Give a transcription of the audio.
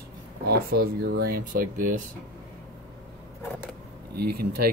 off of your ramps like this. You can take